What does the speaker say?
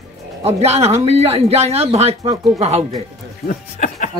अब जान हम जाना भाजपा को कहा।